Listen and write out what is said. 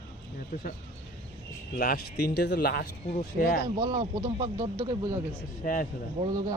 এত লাস্ট তিনটে তো লাস্ট পুরো শেষ। আমি বললাম প্রথম পাক দৌড় দেখে বোঝা গেছে। শেষ। বড় লোকের।